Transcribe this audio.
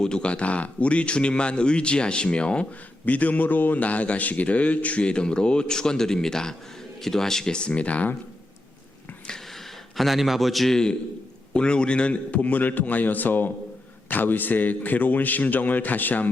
모두가 다 우리 주님만 의지하시며 믿음으로 나아가시기를 주의 이름으로 축원드립니다. 기도하시겠습니다. 하나님 아버지, 오늘 우리는 본문을 통하여서 다윗의 괴로운 심정을 다시 한번